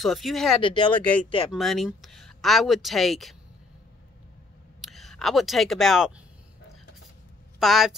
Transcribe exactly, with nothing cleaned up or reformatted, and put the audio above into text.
So if you had to delegate that money, I would take, I would take about five.